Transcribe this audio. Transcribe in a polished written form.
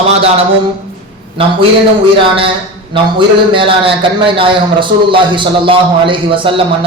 சமாதானமும் நம் உயிரினும் உயிரான நம் உயிரிலும் மேலான கண்மணி நாயகம் ரசூலுல்லாஹி ஸல்லல்லாஹு அலைஹி வஸல்லம்.